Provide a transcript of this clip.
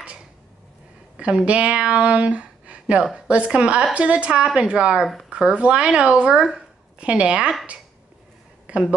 Come down. No, let's come up to the top and draw our curved line over, connect, come